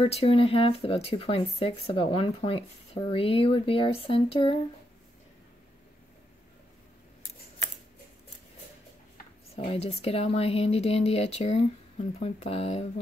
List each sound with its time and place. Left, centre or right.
0.0 s speech: left
9.7 s speech: left